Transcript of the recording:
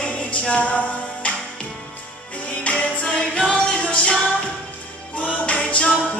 家，你别再让泪流下，我会照顾。